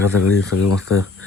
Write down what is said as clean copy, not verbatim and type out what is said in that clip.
सगळी सगळी मस्त.